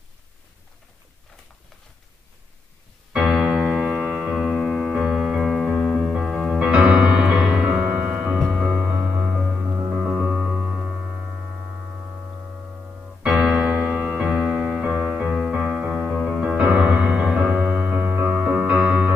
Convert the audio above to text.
(no speech)